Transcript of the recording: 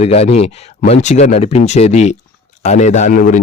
కానీ మంచిగా నడిపించేది అనే దాని గురించి.